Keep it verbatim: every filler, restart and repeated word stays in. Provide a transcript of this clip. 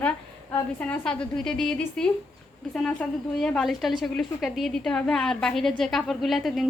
বিছানার চাদর ধুইতে দিয়ে দিছি। বিছানার চাদর ধুয়ে বালিশ টালিশ সেগুলো শুকা দিয়ে দিতে হবে। আর বাহিরের যে কাপড়গুলো এতদিন।